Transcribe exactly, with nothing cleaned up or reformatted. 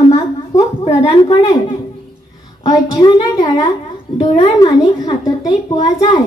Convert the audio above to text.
আমাক সুখ প্ৰদান কৰে। অধ্যয়নৰ দ্বাৰা দূৰৰ মাণিক হাততেই পোৱা যায়।